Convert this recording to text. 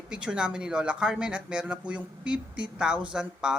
Picture namin ni Lola Carmen at meron na po yung 50,000.